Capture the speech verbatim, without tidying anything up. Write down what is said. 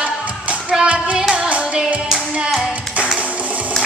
Rockin' all day and night.